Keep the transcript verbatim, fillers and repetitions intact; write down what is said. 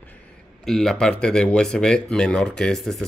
La parte de U S B menor que este, este.